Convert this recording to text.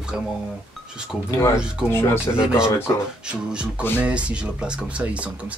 Vraiment jusqu'au bout, jusqu'au moment où tu dis, mais je le connais, si je le place comme ça, il sonne comme ça.